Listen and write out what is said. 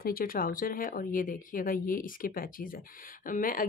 नीचे ट्राउज़र है और ये देखिएगा ये इसके पैचेज़ है। मैं।